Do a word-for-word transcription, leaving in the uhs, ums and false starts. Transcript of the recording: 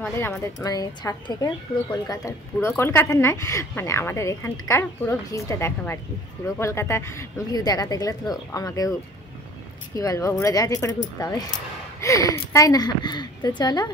আমাদের আমাদের মানে ছাদ থেকে পুরো কলকাতার, পুরো কলকাতার নয়, মানে আমাদের এখানকার পুরো ভিউটা দেখাবো আর কি। পুরো কলকাতা ভিউ দেখাতে গেলে তো আমাকেও কী বলবো উড়োজাহাজে করে ঘুরতে হবে, তাই না? তো চলো।